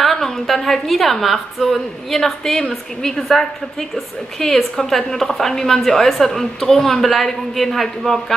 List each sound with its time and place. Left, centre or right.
0.0 s a woman's voice: centre